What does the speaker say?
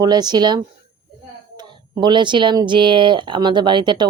বলেছিলাম যে আমাদের বাড়িতে একটা।